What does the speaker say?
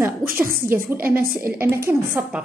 والشخصيات والأماكن نسطر.